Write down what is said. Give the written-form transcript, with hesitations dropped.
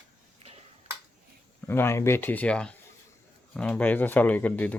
અહીં બેઠી છે આ. ભાઈ તો ચાલુ કરી દીધું.